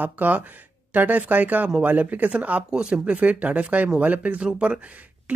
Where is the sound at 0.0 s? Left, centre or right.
Right.